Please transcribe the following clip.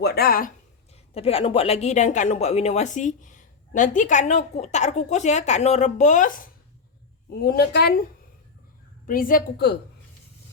Buat dah. Tapi Kak Noh buat lagi dan Kak Noh buat inovasi. Nanti Kak Noh tak kukus ya. Kak Noh rebus menggunakan pressure cooker.